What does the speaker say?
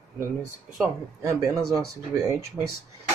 Pessoal, é apenas uma simplesmente, mas.